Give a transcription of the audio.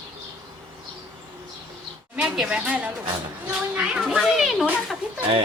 แม่เก็บไว้ให้แล้วลูก นี่หนูนั่งกับพี่เต้ย